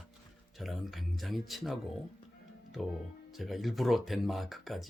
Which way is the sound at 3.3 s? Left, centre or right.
Centre.